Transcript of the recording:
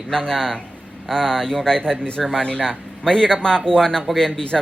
Ng yung right hand ni Sir Manny na mahirap makakuha ng Korean visa.